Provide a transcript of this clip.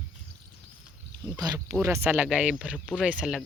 भरपूर असा लगा है, भरपूर ऐसा लगा.